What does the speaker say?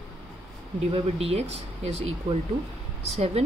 Dy by dx is equal to 7.